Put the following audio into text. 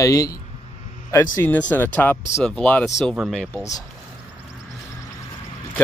I've seen this in the tops of a lot of silver maples.